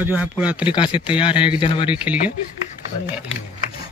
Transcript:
जो है पूरा तरीका से तैयार है 1 जनवरी के लिए।